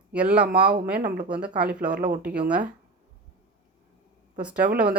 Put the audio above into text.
எல்லா மாவுமே நம்மளுக்கு வந்து காலிஃப்ளவரில் ஒட்டிக்கோங்க. இப்போ ஸ்டவ்வில் வந்து.